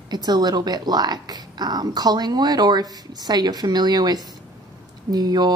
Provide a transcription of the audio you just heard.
It's a little bit like Collingwood, or if, say, you're familiar with New York.